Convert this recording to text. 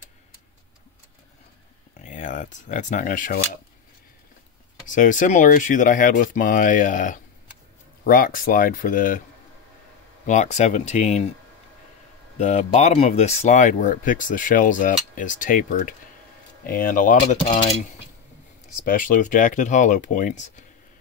Yeah, that's not going to show up. So similar issue that I had with my Rokslide for the Glock 17. The bottom of this slide where it picks the shells up is tapered, and a lot of the time, especially with jacketed hollow points,